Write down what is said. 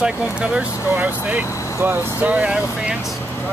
Cyclone colors. Go Iowa State. Go Iowa State. Sorry, Iowa fans.